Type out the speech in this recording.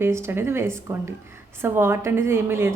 Paste అనేది వేసుకోండి. So water అనేది ఏమీ లేదు.